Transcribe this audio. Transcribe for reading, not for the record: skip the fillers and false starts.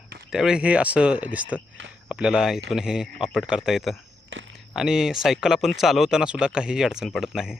त्यावेळी हे असं दिसतं आपल्याला. इथून हे ऑपरेट करता येतं आणि सायकल आपण चालवतानासुद्धा काहीही अडचण पडत नाही.